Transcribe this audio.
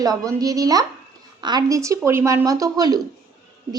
লবণ দিয়ে দিলাম, আর দিচ্ছি পরিমাণ মতো হলুদ।